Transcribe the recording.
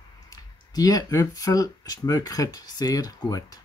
Die Äpfel schmöcket sehr guet.